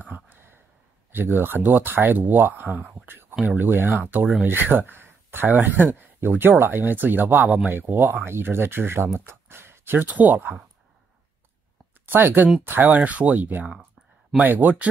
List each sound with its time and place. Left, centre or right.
0.0 s a sound: right
1.1 s speech: right
12.1 s speech: right